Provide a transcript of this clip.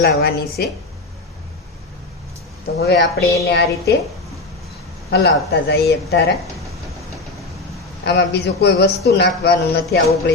હલાવવાની છે. તો હવે આપણે એને આ રીતે હલાવતા જઈએ એક ધારા. આમાં બીજું કોઈ વસ્તુ નાખવાનું નથી. આ ઓગળી.